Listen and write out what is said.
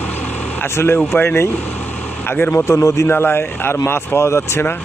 আসলে উপায় নেই, আগের মতো নদী নালায় আর মাছ পাওয়া যাচ্ছে না।